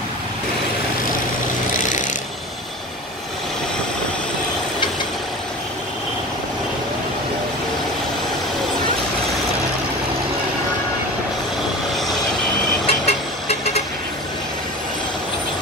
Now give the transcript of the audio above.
(no speech)